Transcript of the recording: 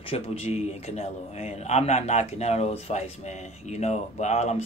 Triple G and Canelo. And I'm not knocking none of those fights, man, you know. But all I'm